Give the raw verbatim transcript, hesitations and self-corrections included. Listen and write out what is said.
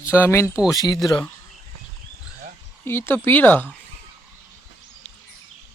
જમીન પોશી જ રહ. એ તો પીરા.